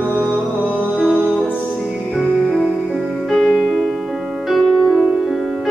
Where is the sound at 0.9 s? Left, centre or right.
Centre.